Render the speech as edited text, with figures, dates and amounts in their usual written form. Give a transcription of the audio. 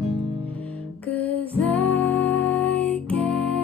'Cause I can't.